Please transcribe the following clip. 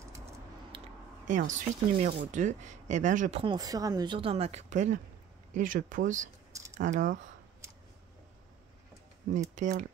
Et ensuite, numéro 2, eh ben, je prends au fur et à mesure dans ma coupelle et je pose alors mes perles.